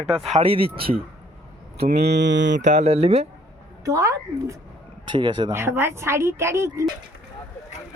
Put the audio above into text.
একটা শাড়ি দিচ্ছি, তুমি তাহলে নেবে? তো। ঠিক আছে, দাঁড়াও। আবার শাড়ি টাড়ি।